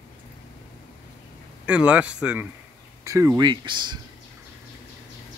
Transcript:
In less than 2 weeks,